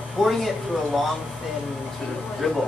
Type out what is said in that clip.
Pouring it through a long, thin sort of dribble.